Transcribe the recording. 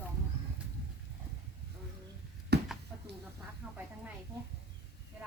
ประตูนะพักเข้าไปทางในพวก เวลา